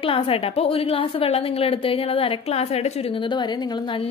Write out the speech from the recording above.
glass ആയിട്ട്, അപ്പോൾ ഒരു ഗ്ലാസ് വെള്ളം നിങ്ങൾ എടുത്തു കഴിഞ്ഞാൽ അത് അര ഗ്ലാസ് ആയിട്ട് ചുരുങ്ങുന്നത് വരെ നിങ്ങൾ നല്ല